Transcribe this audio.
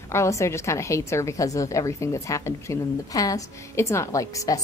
Arlaser just kind of hates her because of everything that's happened between them in the past. It's not, like,